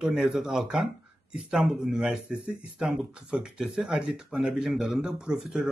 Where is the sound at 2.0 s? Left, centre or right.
Centre.